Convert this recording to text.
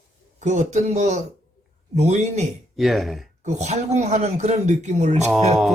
그 어떤 뭐 노인이 예. 그 활공하는 그런 느낌을.